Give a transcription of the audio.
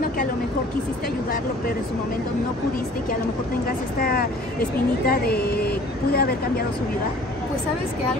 Que a lo mejor quisiste ayudarlo, pero en su momento no pudiste, y que a lo mejor tengas esta espinita de pude haber cambiado su vida. Pues sabes que algo.